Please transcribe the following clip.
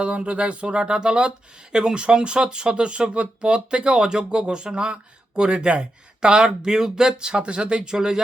দেয় সুরাট আদালত এবং সংসদ সদস্য পদ থেকে অযোগ্য ঘোষণা করে দেয়। তার বিরুদ্ধে সাথে সাথেই চলে যায়।